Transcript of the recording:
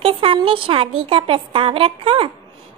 के सामने शादी का प्रस्ताव रखा।